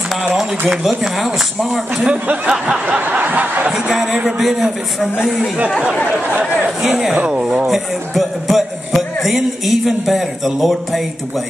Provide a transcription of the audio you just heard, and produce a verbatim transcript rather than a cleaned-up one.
Not only good looking, I was smart too. He got every bit of it from me. Yeah. Oh, Lord. But, but, but then even better, the Lord paved the way.